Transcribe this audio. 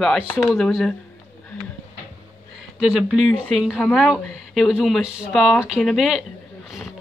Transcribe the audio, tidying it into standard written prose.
But I saw there's a blue thing come out. It was almost sparking a bit.